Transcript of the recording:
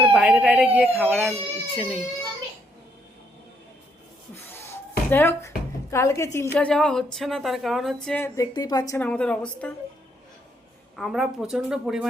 বাইরে টাইরে গিয়ে খাওয়ার আর ইচ্ছে নেই। যাই হোক, কালকে চিল্কা যাওয়া হচ্ছে না, তার কারণ হচ্ছে দেখতেই পাচ্ছেন আমাদের অবস্থা। আমরা প্রচণ্ড পরিমাণে।